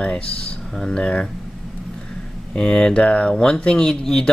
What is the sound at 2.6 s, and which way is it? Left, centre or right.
Speech, centre.